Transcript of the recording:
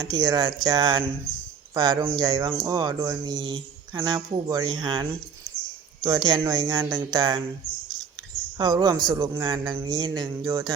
ธีราจารย์ ป่าดงใหญ่วังอ้อ โดยมีคณะผู้บริหาร ตัวแทนหน่วยงานต่างๆ เข้าร่วมสรุปงานดังนี้ 1 โยธา